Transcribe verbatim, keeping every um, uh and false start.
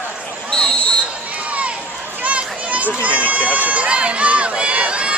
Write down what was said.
Can he catch the ball? Can he catch?